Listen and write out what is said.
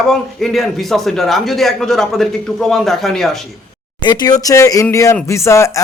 এবং Indian visa centre. আমি যদি এক নজর আপনাদেরকে একটু প্রমাণ দেখা নিয়ে আসি, এটি হচ্ছে ইন্ডিয়ান ভিসা।